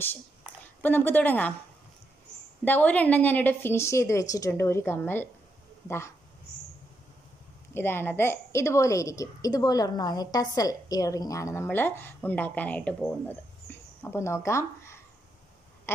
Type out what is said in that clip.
അപ്പോൾ നമുക്ക് തുടങ്ങാം. ദാ ഒരെണ്ണം ഞാനിവിടെ ഫിനിഷ് ചെയ്ത് വെച്ചിട്ടുണ്ട്, ഒരു കമ്മൽ. ദാ ഇതാണത്. ഇതുപോലെ ഇരിക്കും. ഇതുപോലെ ഒരെണ്ണമാണ് ടസൽ ഇയറിംഗ് ആണ് നമ്മൾ ഉണ്ടാക്കാനായിട്ട് പോകുന്നത്. അപ്പോൾ നോക്കാം.